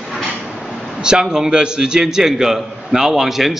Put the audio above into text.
相同的时间间隔，然后往前。